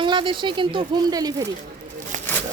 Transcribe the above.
বাংলাদেশে কিন্তু home delivery.